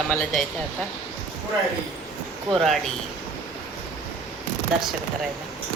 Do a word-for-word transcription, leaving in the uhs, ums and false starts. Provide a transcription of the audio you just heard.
आम्हाला जायचं आता कोराडी दर्शन करायला.